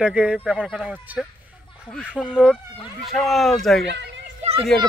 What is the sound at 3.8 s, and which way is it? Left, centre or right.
Speech, right.